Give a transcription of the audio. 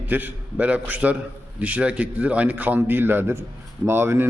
Bela kuşlar dişili erkeklidir. Aynı kan değillerdir. Mavinin